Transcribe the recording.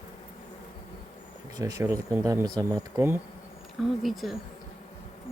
Także się rozglądamy za matką. O, widzę.